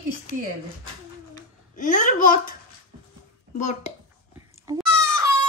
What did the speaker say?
किश्ती है। Another boat. Boat.